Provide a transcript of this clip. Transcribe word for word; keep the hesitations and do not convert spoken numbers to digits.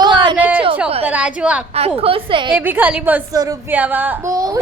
અને ચોકર આ જો આખું. આખો set. એ બી ખાલી બસો રૂપિયામાં. બહુ.